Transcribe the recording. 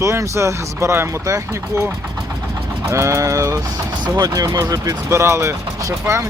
Готуємося, збираємо техніку. Сьогодні ми вже підзбирали шифенг.